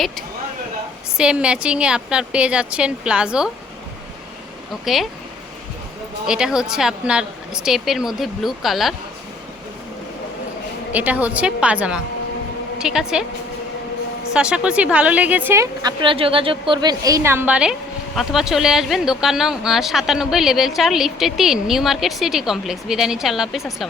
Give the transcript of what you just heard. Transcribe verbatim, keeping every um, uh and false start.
Same ম্যাচিংয়ে আপনার পেয়ে যাচ্ছেন প্লাজো। ওকে, এটা হচ্ছে আপনার স্টেপের মধ্যে ব্লু কালার, এটা হচ্ছে পাজামা। ঠিক আছে, আশা করছি ভালো লেগেছে। আপনারা যোগাযোগ করবেন এই নাম্বারে অথবা চলে আসবেন দোকান নং সাতানব্বই, লেভেল চার, লিফটে তিন, new market city complex. বিদায় নিচ্ছি, আল্লাহ হাফিজ, আসসালাম।